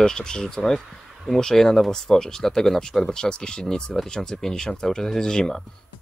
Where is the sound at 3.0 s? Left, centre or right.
Left.